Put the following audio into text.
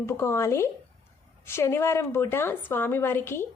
నింపుకోవాలి. శనివారం పూట స్వామివారికి